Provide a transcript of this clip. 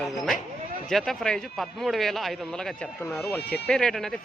ఉన్నాయి. జత ప్రైజ్ 13,500గా చెప్తున్నారు. వాళ్ళు చెప్పే రేట్ అనేది.